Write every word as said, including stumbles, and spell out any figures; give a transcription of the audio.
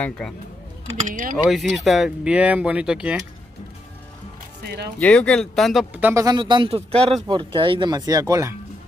Blanca. Dígame. Hoy sí está bien bonito aquí, ¿eh? ¿Será? Yo digo que tanto, están pasando tantos carros porque hay demasiada cola.